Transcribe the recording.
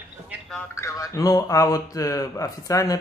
Нельзя открывать. Ну, а вот официальная.